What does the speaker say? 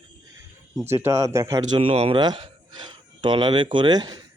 যেটা দেখার জন্য আমরা ট্রলারে করে।